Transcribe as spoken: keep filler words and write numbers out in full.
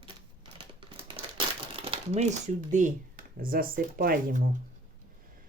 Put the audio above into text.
Ми сюди засипаємо.